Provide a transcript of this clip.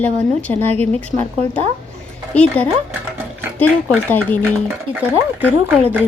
ಎಲ್ಲವನ್ನು ಚೆನ್ನಾಗಿ ಮಿಕ್ಸ್ ಮಾಡ್ಕೊಳ್ತಾ ಈ ಥರ ತಿರುವ್ಕೊಳ್ತಾ ಇದ್ದೀನಿ. ಈ ಥರ ತಿರುವ್ಕೊಳ್ಳೋದ್ರಿಂದ.